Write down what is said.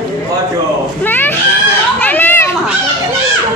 Waduh. Ma. Mama.